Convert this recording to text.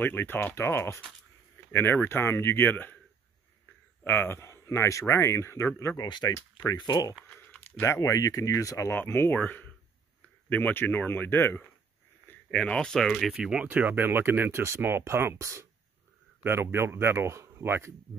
Completely topped off, and every time you get a nice rain, they're going to stay pretty full. That way you can use a lot more than what you normally do. And also, if you want to, I've been looking into small pumps that'll like